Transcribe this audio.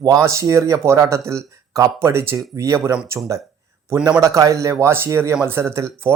വാശിയേറിയ പോരാട്ടത്തിൽ കപ്പടിച്ച് വീയപുരം ചുണ്ടൻ. പുന്നമടക്കായലിലെ വാശിയേറിയ മത്സരത്തിൽ